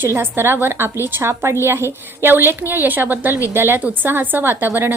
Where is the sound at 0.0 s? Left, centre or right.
Right.